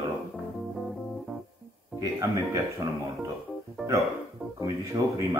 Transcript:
Che a me piacciono molto, però come dicevo prima.